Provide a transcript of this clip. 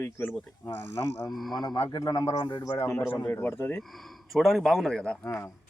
Equal పోతాయి. మన మార్కెట్లో నెంబర్ 1 రేట్ పడే నెంబర్ 1 రేట్ పడుతుంది. చూడడానికి బాగున్నది కదా.